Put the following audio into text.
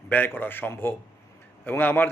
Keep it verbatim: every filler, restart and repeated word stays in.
ব্যয় করা সম্ভব। এবং আমার।